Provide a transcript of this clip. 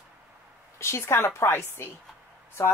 She's kind of pricey. So I